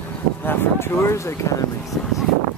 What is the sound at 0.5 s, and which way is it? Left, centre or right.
Speech, left.